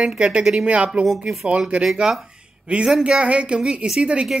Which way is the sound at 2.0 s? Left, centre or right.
Centre.